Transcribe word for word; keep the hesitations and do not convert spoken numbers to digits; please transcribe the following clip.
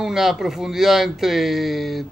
Una profundidad entre